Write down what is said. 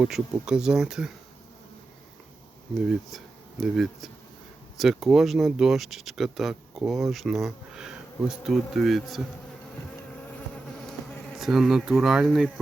Хочу показати. Дивіться, дивіться. Це кожна дощечка, так, кожна. Ось тут дивіться. Це натуральний.